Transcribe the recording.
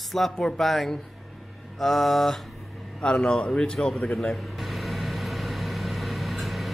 Slap or bang. I don't know. We need to come up with a good name.